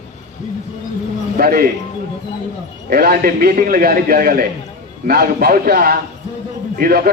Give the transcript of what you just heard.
మరి ఎలాంటి మీటింగ్లు కానీ జరగలే. నాకు బహుశా ఇది ఒక.